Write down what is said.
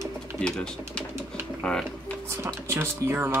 Yeah, it is. Alright. It's not just your mom.